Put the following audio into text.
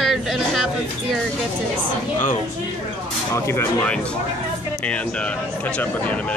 And a half of your gift is. Oh, I'll keep that in mind and catch up with you in a minute.